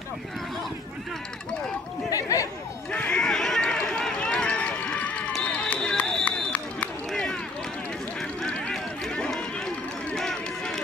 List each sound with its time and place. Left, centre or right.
2.0 s speech: left
2.9 s run: centre
8.2 s a sound: centre
10.1 s run: centre